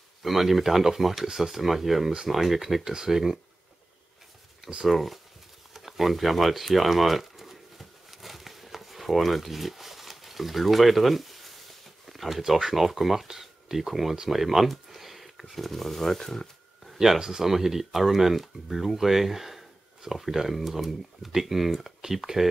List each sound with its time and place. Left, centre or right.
0.2 s speech: centre
2.8 s speech: centre
4.8 s speech: centre
5.7 s a sound: centre
12.1 s speech: centre
14.3 s a sound: centre
15.5 s speech: centre
17.2 s speech: centre